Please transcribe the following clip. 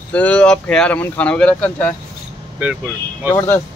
तो आप यार हमन खाना वगैरह कन छा? बिल्कुल। जबरदस्त।